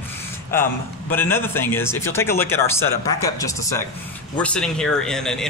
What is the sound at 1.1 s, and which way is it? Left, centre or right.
Speech, centre.